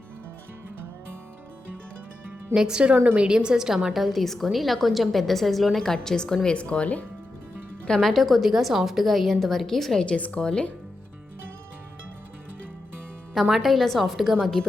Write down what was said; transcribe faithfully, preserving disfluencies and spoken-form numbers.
Next రెండు medium size టమాటాలు తీసుకొని ఇలా కొంచెం పెద్ద సైజులోనే కట్ చేసుకొని వేసుకోవాలి. టమాటో కొద్దిగా సాఫ్ట్గా అయ్యేంత వరకు ఫ్రై చేసుకోవాలి. టమాటా ఇలా సాఫ్ట్గా మగ్గిపోయి.